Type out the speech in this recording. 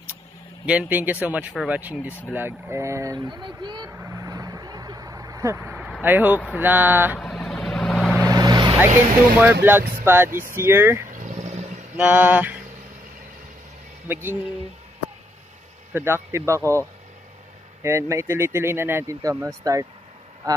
Again, thank you so much for watching this vlog and I hope na I can do more vlogs pa this year, na maging productive ako and maituloy-tuloy na natin to ma-start.